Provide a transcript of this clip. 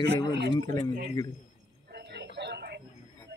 इकडे झूम केलाय मी इकडे.